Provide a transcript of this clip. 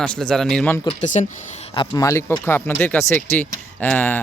আসলে যারা নির্মাণ করতেছেন, মালিক পক্ষ আপনাদের কাছে একটি।